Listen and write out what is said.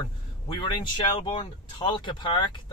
We were in Shelbourne, Tolka Park.